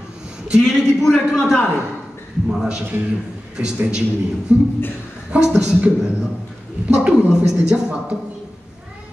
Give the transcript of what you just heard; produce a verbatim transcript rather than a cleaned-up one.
Tieniti pure il tuo Natale, ma lascia che io festeggi il mio. Questa sì che è bella, ma tu non la festeggi affatto.